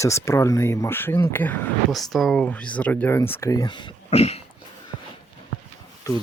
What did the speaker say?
Це з пральної машинки поставив із радянської. Тут.